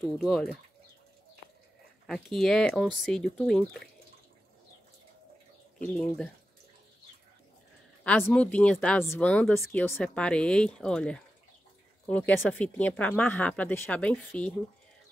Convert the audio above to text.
Tudo, olha. Aqui é Oncídio Twinkle. Que linda. As mudinhas das vandas que eu separei, olha. Coloquei essa fitinha para amarrar, para deixar bem firme.